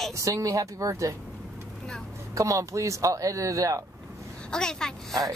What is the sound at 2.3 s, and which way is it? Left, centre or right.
Speech, right.